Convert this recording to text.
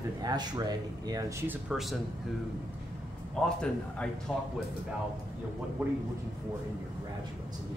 In ASHRAE, and she's a person who often I talk with about, you know, what are you looking for in your graduates? And